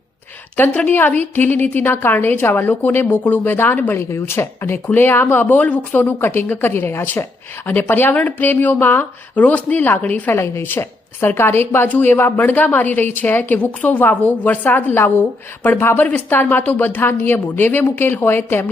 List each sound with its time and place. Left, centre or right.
0.5 s a woman's voice: left
10.3 s a woman's voice: left